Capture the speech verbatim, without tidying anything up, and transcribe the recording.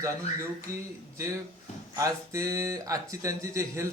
जाणून घेऊ की जे आज ते आजची त्यांची जे हेल्थ.